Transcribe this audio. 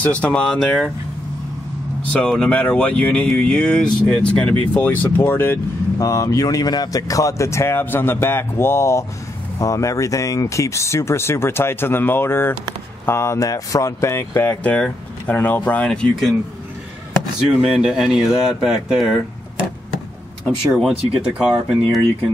System on there. So no matter what unit you use, it's going to be fully supported. You don't even have to cut the tabs on the back wall. Everything keeps super, super tight to the motor on that front bank back there. I don't know, Brian, if you can zoom into any of that back there. I'm sure once you get the car up in the air, you can